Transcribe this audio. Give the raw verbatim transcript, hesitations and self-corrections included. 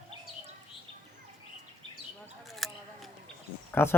কাঁচা।